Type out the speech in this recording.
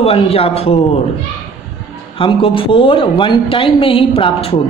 1 जा 4, हमको 4 one time में ही प्राप्त हो।